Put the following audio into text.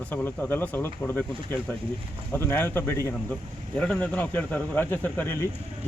ಸವಲತ್ತು, ಅದೆಲ್ಲ ಸವಲತ್ತು ಕೊಡಬೇಕು ಅಂತ ಕೇಳ್ತಾ ಇದ್ದೀವಿ. ಅದು ನ್ಯಾಯಯುತ ಬೇಡಿಕೆ ನಮ್ಮದು. ಎರಡನೇದು ನಾವು ಕೇಳ್ತಾ ಇರೋದು, ರಾಜ್ಯ ಸರ್ಕಾರಿಯಲ್ಲಿ.